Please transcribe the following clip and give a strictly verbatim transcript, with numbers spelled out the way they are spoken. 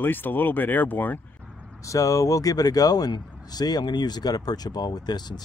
Least a little bit airborne. So we'll give it a go and see. I'm gonna use the gutta percha ball with this and